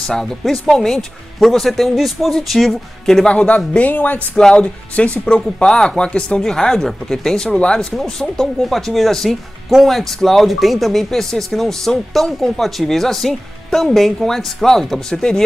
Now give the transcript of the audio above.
Principalmente por você ter um dispositivo que ele vai rodar bem o xCloud sem se preocupar com a questão de hardware, porque tem celulares que não são tão compatíveis assim com o xCloud, tem também PCs que não são tão compatíveis assim também com o xCloud. Então você teria